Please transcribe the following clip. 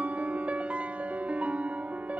(no speech)